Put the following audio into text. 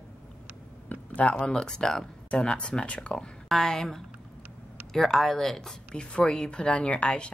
That one looks dumb. So not symmetrical. Prime your eyelids before you put on your eyeshadow.